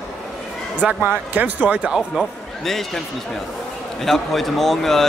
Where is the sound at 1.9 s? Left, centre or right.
Centre.